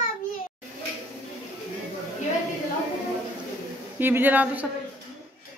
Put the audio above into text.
ये भी जला दो सब।